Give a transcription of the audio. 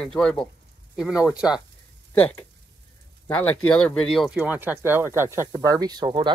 Enjoyable, even though it's thick. Not like the other video. If you want to check that out, I got to check the Barbie, so hold on.